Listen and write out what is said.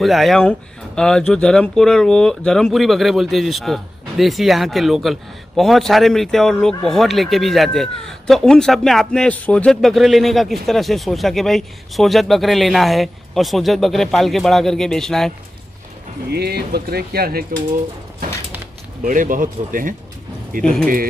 खुद आया हूँ, जो धर्मपुर और वो धर्मपुरी बकरे बोलते हैं जिसको, देसी यहाँ के लोकल बहुत सारे मिलते हैं और लोग बहुत लेके भी जाते हैं। तो उन सब में आपने सोजत बकरे लेने का किस तरह से सोचा कि भाई सोजत बकरे लेना है और सोजत बकरे पाल के बड़ा करके बेचना है? ये बकरे क्या है कि वो बड़े बहुत होते हैं इधर के।